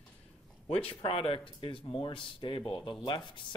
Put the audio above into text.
Which product is more stable, the left